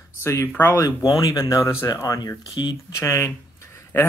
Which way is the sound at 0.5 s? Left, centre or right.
Left.